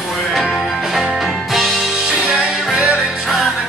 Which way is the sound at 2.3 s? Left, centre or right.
Centre.